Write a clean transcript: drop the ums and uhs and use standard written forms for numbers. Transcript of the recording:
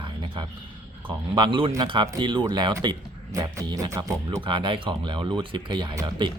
ายนะครับ ของบางรุ่นนะครับที่รูดแล้วติดแบบนี้นะครับผมลูกค้าได้ของแล้วรูดซิปขยายแล้วติด